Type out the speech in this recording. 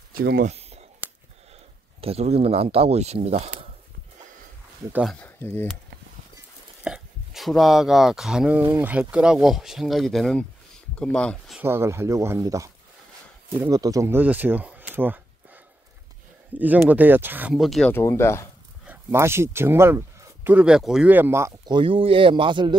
지금은 되도록이면 안 따고 있습니다. 일단 여기 출하가 가능할 거라고 생각이 되는 것만 수확을 하려고 합니다. 이런 것도 좀 늦었어요. 수확. 이 정도 돼야 참 먹기가 좋은데 맛이 정말 두릅의 고유의 맛을.